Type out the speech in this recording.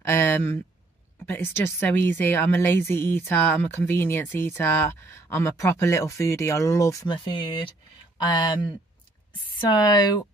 But it's just so easy. I'm a lazy eater. I'm a convenience eater. I'm a proper little foodie. I love my food. So